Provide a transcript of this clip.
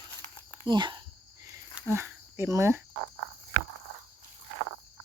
เนี่ย อ่ะ เต็มมือ